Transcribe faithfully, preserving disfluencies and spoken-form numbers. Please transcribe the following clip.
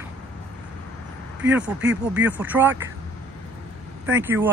Beautiful people, beautiful truck. Thank you.